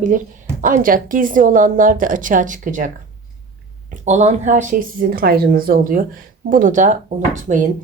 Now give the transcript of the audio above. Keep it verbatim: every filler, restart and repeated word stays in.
Ancak gizli olanlar da açığa çıkacak. Olan her şey sizin hayrınıza oluyor. Bunu da unutmayın.